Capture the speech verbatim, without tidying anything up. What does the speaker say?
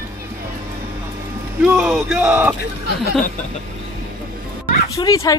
유격! 줄이 잘.